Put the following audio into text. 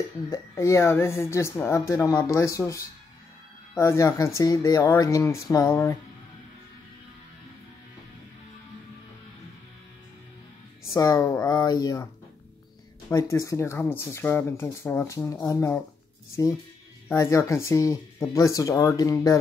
Yeah, this is just an update on my blisters. As y'all can see, they are getting smaller. So, yeah. Like this video, comment, subscribe, and thanks for watching. I'm out. See? As y'all can see, the blisters are getting better.